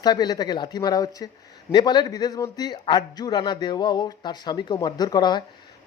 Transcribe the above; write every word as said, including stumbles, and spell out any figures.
পেলে তাকে লাথি মারা হচ্ছে। নেপালের বিদেশমন্ত্রী আরজু রানা দেওয়া ও তার স্বামীকেও মারধর করা হয়।